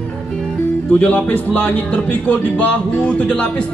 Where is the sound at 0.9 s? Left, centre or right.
Centre.